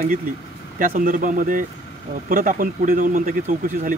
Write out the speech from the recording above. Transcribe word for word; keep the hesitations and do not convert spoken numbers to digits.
सांगितली त्या संदर्भामध्ये परत आपण पुढे जाऊन म्हणता की चौकशी झाली.